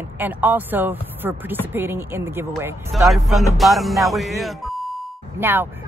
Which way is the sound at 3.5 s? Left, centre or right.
Centre.